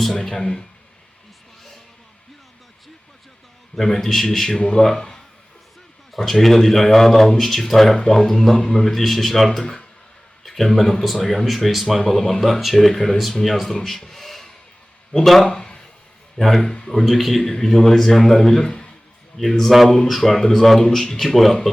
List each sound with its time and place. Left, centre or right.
0.3 s a man's voice: left
4.0 s a man's voice: centre
6.1 s a man's voice: centre; by 8.9 s left
8.9 s speech: centre
12.0 s a man's voice: centre
12.4 s speech: centre
14.0 s a sound: centre
15.2 s speech: centre
15.4 s a sound: left
16.6 s a man's voice: left
16.9 s speech: centre
17.4 s a man's voice: centre
20.3 s a man's voice: centre
21.2 s speech: centre